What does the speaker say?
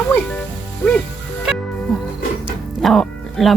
Wi, wi. เรา